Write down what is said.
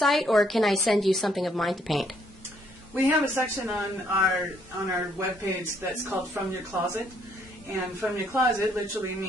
Or can I send you something of mine to paint? We have a section on our webpage that's called From Your Closet, and From Your Closet literally means